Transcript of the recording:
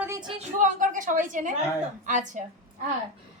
দিচ্ছি, শুভঙ্করকে সবাই চেনে। আচ্ছা, হ্যাঁ।